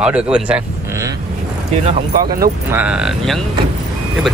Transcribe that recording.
Mở được cái bình xăng. Chứ nó không có cái nút mà nhấn cái bình.